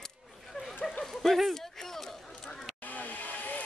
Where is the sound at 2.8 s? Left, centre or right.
Left.